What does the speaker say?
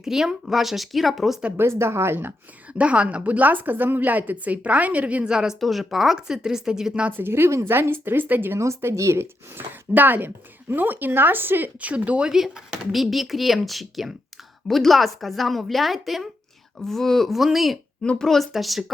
Крем, ваша шкіра просто бездоганна. Доганна. Будь ласка, замовляйте цей праймер, він зараз теж по акції 319 гривень замість 399. Далі. Ну і наші чудові BB-кремчики. Будь ласка, замовляйте. Вони ну просто шикарні.